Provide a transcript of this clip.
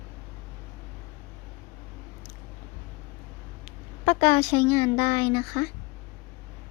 ปากกาใช้งานได้นะคะ